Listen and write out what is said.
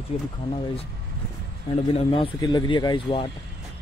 अभी खाना guys. And अभी ना की लग रही है गाइस वाट।